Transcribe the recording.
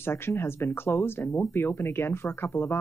Section has been closed and won't be open again for a couple of